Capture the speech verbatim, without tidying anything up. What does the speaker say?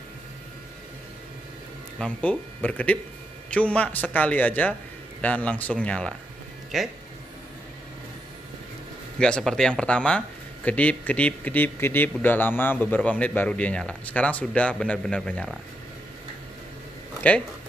Lampu berkedip cuma sekali aja dan langsung nyala. Oke. Nggak seperti yang pertama, kedip, kedip, kedip, kedip, udah lama beberapa menit baru dia nyala. Sekarang sudah benar-benar menyala. Oke.